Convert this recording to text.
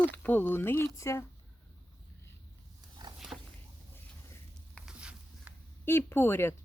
Тут полуниця. І поряд.